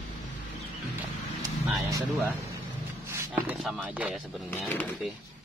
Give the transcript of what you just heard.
Nah, yang kedua hampir sama aja ya sebenarnya. Nanti.